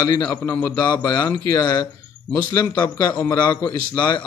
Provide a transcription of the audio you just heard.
ने अपना मुद्दा बयान किया है। मुस्लिम तबका उमरा को इस्लाह।